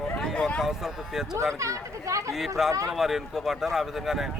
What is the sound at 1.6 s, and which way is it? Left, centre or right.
Speech, right.